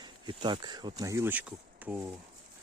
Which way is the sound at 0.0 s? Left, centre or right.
Centre.